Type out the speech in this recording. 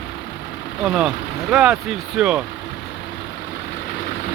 Воно, раз і все.